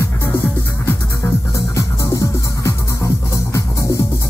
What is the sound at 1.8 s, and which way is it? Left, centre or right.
Music, left.